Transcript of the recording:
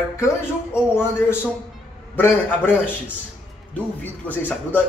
Arcanjo ou Anderson Abranches? Duvido que vocês sabem.